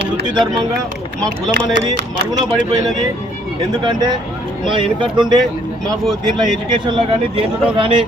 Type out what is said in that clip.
వృత్తి ధర్మంగా మా కులం అనేది మరుగున పడిపోయినది. ఎందుకంటే మా వెనుకటి నుండి మాకు దీంట్లో ఎడ్యుకేషన్లో కానీ దేంట్లో కానీ.